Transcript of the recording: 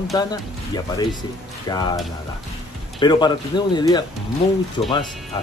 Montana y aparece Canadá. Pero para tener una idea mucho más